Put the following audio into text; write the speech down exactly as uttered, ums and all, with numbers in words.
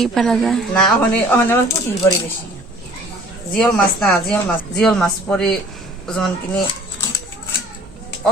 পারা যায়? না, ওখানে ওখানে আবার পুঁটি পরে বেশি, জিওল মাছ না, জিওল মাছ জিওল মাছ পরে যখন কিনি।